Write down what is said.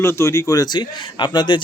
তৈরি করেছি। আপনাদের।